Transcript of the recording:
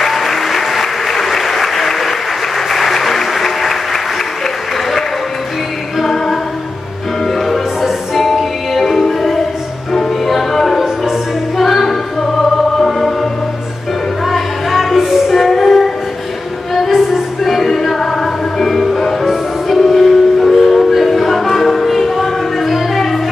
Te quiero mi vida de dulces inquietudes y amargos desencantos. Usted me desespera, sí, me mata, me.